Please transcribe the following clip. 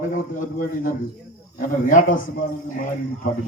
படுகளத்தை எழுப்ப வேண்டியதாக இருக்குது. ஏன்னா ரேட்டாஸ் பாருங்க மாறி பாட்டு.